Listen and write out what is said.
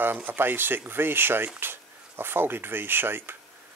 A basic V-shaped, a folded V-shape.